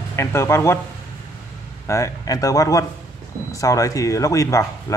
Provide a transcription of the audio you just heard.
Enter password. Đấy, enter password. Sau đấy thì login vào là.